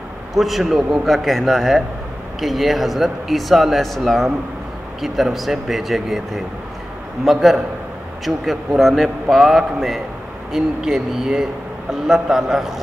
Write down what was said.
कुछ लोगों का कहना है कि ये हज़रत ईसा अलैहिस्सलाम की तरफ से भेजे गए थे, मगर चूँकि कुरान पाक में इनके लिए अल्लाह ताला।